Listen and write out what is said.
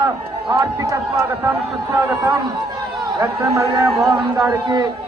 హార్దిక స్వాగతం, సుస్వాగతం. ఎక్స్ఎమ్మెల్యే మోహన్ గారికి.